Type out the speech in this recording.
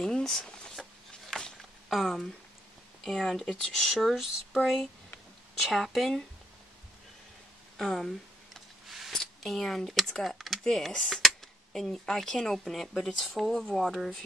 And it's Sure Spray Chapin. And it's got this, and I can't open it, but it's full of water if